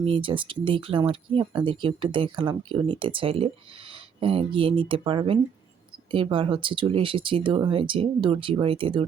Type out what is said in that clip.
আমি জাস্ট দেখলাম আর কি, আপনাদেরকে একটু দেখালাম, কেউ নিতে চাইলে গিয়ে নিতে পারবেন। এবার হচ্ছে চলে এসেছি যে দর্জি বাড়িতে।